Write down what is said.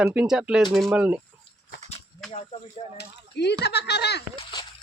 కనిపించట్లేదు మిమ్మల్ని.